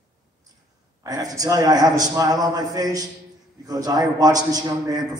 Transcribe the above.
I have to tell you, I have a smile on my face because I watched this young man.